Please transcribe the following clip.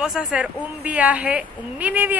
Vamos a hacer un viaje, un mini viaje.